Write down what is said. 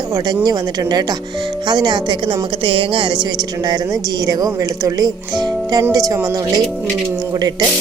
ഉടഞ്ഞ് വന്നിട്ടുണ്ട് കേട്ടോ. അതിനകത്തേക്ക് നമുക്ക് തേങ്ങ അരച്ച് വെച്ചിട്ടുണ്ടായിരുന്നു. ജീരകവും വെളുത്തുള്ളിയും 2 ചുമന്നുള്ളി കൂടി ഇട്ട്.